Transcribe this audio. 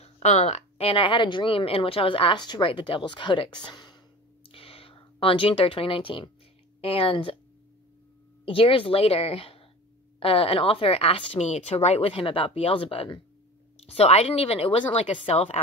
And I had a dream in which I was asked to write the Devil's Codex on June 3rd, 2019. And years later, an author asked me to write with him about Beelzebub. So I didn't even, it wasn't like a self.